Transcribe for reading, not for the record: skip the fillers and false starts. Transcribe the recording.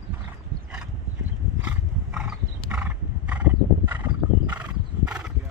(no speech)